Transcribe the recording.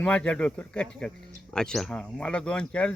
माझ्या डोक्यावर काठी टाकली. हा, मला दोन चार.